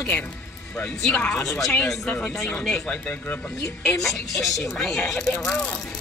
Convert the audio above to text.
Look at him. Bro, you got all the chains and stuff like that on your neck. Just like that girl, but she might have been wrong.